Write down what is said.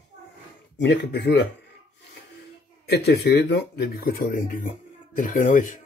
Mirad qué espesura. Este es el secreto del bizcocho auténtico, del genovés.